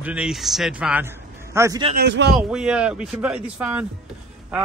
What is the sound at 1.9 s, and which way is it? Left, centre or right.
Speech, right.